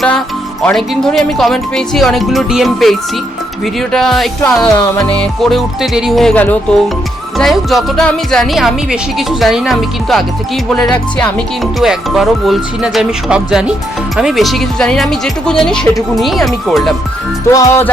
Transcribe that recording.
অনেকদিন ধরে আমি কমেন্ট পেয়েছি, অনেকগুলো ডিএম পেয়েছি, ভিডিওটা একটু মানে করে উঠতে দেরি হয়ে গেল। তো যাই হোক, যতটা আমি জানি, আমি বেশি কিছু জানি না, আমি কিন্তু আগে থেকেই বলে রাখছি, আমি কিন্তু একবারও বলছি না যে আমি সব জানি, আমি বেশি কিছু জানি না, আমি যেটুকু জানি সেটুকু নিয়েই আমি করলাম। তো।